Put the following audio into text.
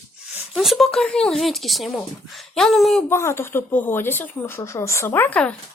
Ну, собака реал рідкісний моб. Я думаю, багато хто погодиться, тому що собака.